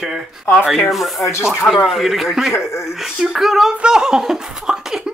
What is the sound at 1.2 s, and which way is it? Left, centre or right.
Speech, left.